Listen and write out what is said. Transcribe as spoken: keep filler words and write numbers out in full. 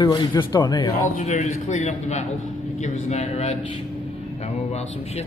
What you've just done here? All you do is clean up the metal, give us an outer edge, and we'll have some shit.